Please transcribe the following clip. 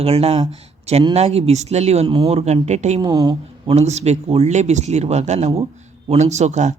ಚೆನ್ನಾಗಿ ಬಿಸಿಲಲ್ಲಿ ಒಂದು 3 ಗಂಟೆ ಟೈಮು ಒಣಗಿಸ್ಬೇಕು. ಒಳ್ಳೆ ಬಿಸಿಲಿರುವಾಗ ನಾವು ಒಣಗಿಸೋಕೆ.